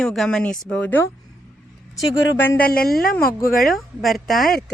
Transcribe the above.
ನೀವು ಗಮನಿಸಬಹುದು, ಚಿಗುರು ಬಂದಲ್ಲೆಲ್ಲ ಮೊಗ್ಗುಗಳು ಬರ್ತಾ ಇರ್ತದೆ.